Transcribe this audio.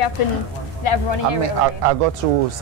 Up and let everyone hear it. I go through.